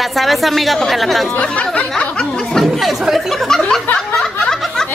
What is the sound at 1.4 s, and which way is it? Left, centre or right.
Speech, left.